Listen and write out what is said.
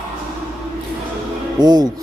오.